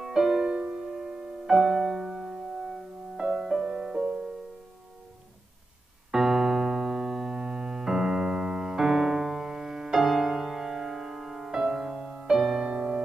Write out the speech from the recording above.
(no speech)